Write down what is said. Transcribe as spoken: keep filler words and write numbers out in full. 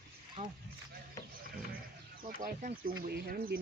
เอา บ่ปล่อยข้างจูงบุยให้มันบิน